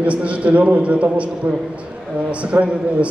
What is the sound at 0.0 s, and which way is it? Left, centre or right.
A man's voice, right.